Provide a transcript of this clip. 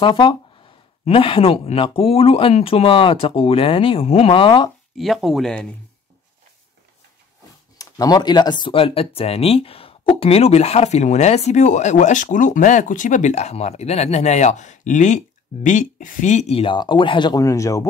مصطفى، نحن نقول، أنتما تقولان، هما يقولان. نمر إلى السؤال الثاني. أكمل بالحرف المناسب وأشكل ما كتب بالأحمر. إذا عندنا هنايا لي، بي، في، إلى. أول حاجة قبل ما نجاوبو.